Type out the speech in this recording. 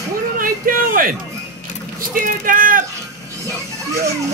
What am I doing? Stand up! You.